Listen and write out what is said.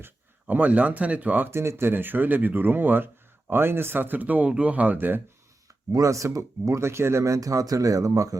Ama lantanit ve aktinitlerin şöyle bir durumu var. Aynı satırda olduğu halde buradaki elementi hatırlayalım. Bakın.